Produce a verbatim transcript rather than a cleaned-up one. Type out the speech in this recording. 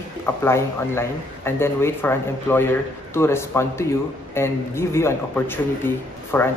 Applying online and then wait for an employer to respond to you and give you an opportunity for an